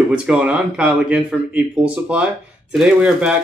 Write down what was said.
What's going on? Kyle again from ePool Supply. Today we are back